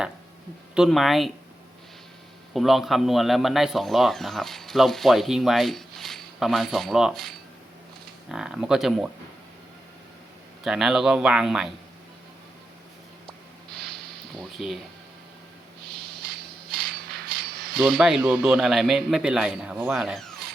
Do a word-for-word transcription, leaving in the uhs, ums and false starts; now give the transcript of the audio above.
ต้นไม้ ผมลองคำนวณแล้วมันได้สองรอบนะครับ เราปล่อยทิ้งไว้ประมาณสองรอบ อ่า มันก็จะหมด จากนั้นเราก็วางใหม่ โอเค โดนใบโดนอะไรไม่ไม่เป็นไรนะครับ เพราะว่าอะไร